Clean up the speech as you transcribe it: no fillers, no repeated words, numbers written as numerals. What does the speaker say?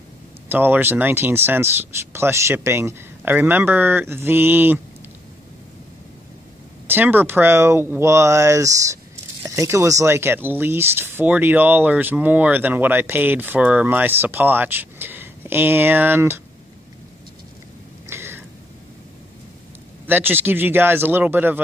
$19 plus shipping. I remember the Timber Pro was, I think it was like at least $40 more than what I paid for my Sapach. And that just gives you guys a little bit of